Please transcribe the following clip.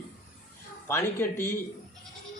பனிக்கட்டி.